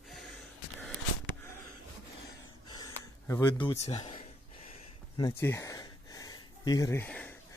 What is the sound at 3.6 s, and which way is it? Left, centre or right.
Speech, centre.